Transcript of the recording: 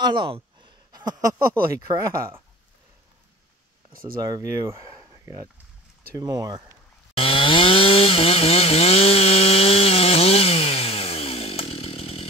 Him. Holy crap. This is our view. Got two more.